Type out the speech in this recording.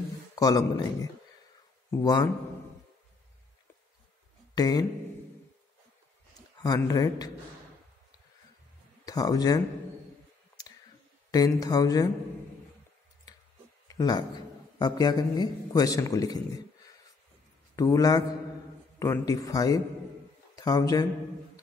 Column बनाएंगे। 1 10 100 1000 10,000 लाख। अब क्या करेंगे, क्वेश्चन को लिखेंगे। 2,25,000।